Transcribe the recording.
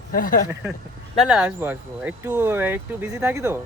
না না, আসবো আসবো, একটু একটু বিজি থাকি তো।